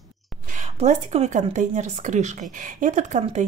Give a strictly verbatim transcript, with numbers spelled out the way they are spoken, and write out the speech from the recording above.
Пластиковый контейнер с крышкой. Этот контейнер